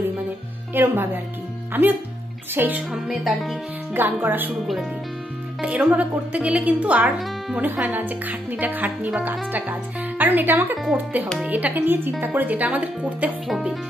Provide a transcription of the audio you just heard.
মানে এরমভাবে আর কি আমিও সেই সমেত আর কি গান করা শুরু করে দিই। তা এরমভাবে করতে গেলে কিন্তু আর মনে হয় না যে খাটনিটা খাটনি বা কাজটা কাজ, কারণ এটা আমাকে করতে হবে, এটাকে নিয়ে চিন্তা করে যেটা আমাদের করতে হবে।